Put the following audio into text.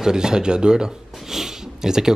De radiador, ó. Esse aqui é o